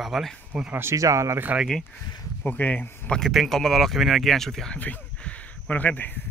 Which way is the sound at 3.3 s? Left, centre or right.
Centre.